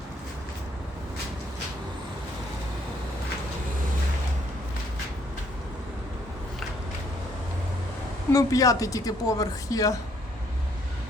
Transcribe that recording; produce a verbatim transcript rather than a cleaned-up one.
Ну, п'ятий тільки поверх є.